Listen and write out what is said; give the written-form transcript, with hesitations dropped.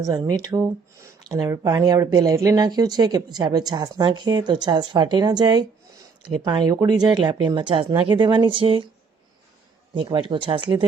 અનુસાર મીઠું. અને આપણે પાણી આપણે પહેલાં એટલે નાખ્યું છે કે પછી આપણે છાશ નાખીએ તો છાશ ફાટી ના જાય, એટલે પાણી ઉકળી જાય એટલે આપણે એમાં છાશ નાખી દેવાની છે. એક વાટકો છાશ લીધે.